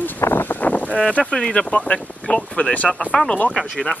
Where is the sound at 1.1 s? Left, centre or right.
Left.